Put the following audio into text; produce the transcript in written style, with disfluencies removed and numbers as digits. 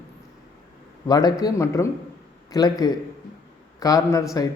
வடக்கு மற்றும் கிழக்கு கார்னர் சைட்.